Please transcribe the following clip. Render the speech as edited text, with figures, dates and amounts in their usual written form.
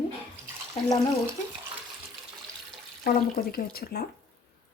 எல்லாமே ஊற்றி குழம்பு கொதிக்க வச்சிடலாம்.